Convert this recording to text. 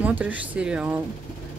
Смотришь сериал.